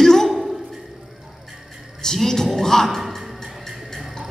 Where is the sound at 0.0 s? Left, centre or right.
Centre.